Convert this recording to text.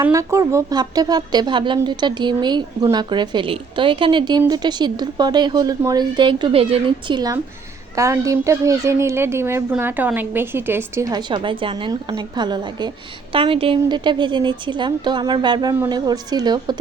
রান্না করব ভাবতে ভাবতে ভাবলাম দুটা ডিমই ভুনা করে ফেলি। তো এখানে ডিম দুটো সিদ্ধর পরে হলুদ মরিচ দিয়ে একটু ভেজে নিচ্ছিলাম, কারণ ডিমটা ভেজে নিলে ডিমের ভুনাটা অনেক বেশি টেস্টি হয়, সবাই জানেন, অনেক ভালো লাগে। তো আমি ডিম দুটো ভেজে নিচ্ছিলাম। তো আমার বারবার মনে পড়ছিল প্রতি